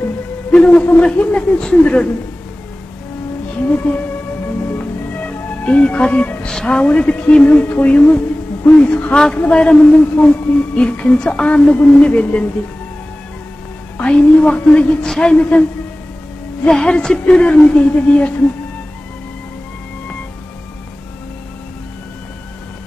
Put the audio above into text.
Men oňa soňra hemmesini düşündirerin. Ýene-de, Eý, garyp, Şaweledi ikimiziň toýumyz güýz hasyl baýramyndan soňky ilkinji anna gününe bellendi. Aýny wagtynda ýetişäýmesem, zäher içip ölerin diýdi diýersiň.